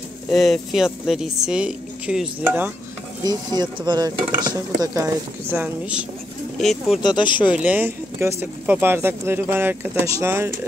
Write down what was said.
Fiyatları ise 200 lira bir fiyatı var arkadaşlar. Bu da gayet güzelmiş. Evet, burada da şöyle gözde kupa bardakları var arkadaşlar.